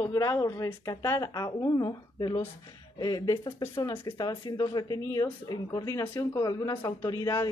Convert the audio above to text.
Logrado rescatar a uno de estas personas que estaban siendo retenidos en coordinación con algunas autoridades.